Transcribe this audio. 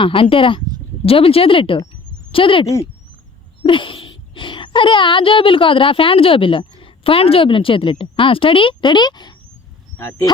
అంతేరా. జోబులు చేతులెట్టు, చేతులెట్టు. అరే ఆ జోబులు కాదురా, ఫ్యాంట్ జోబులు, ఫ్యాంట్ జోబులు చేతులెట్టు. Study ready.